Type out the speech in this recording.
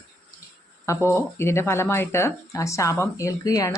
അപ്പോൾ ഇതിന്റെ ഫലമായിട്ട് ആ ശാപം ഏൽക്കുകയാണ്.